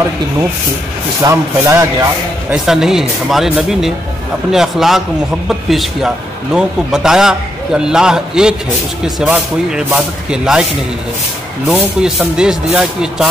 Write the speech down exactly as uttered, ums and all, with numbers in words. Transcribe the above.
की नोक से इस्लाम फैलाया गया, ऐसा नहीं है। हमारे नबी ने अपने अखलाक मोहब्बत पेश किया, लोगों को बताया कि अल्लाह एक है, उसके सिवा कोई इबादत के लायक नहीं है। लोगों को ये संदेश दिया कि।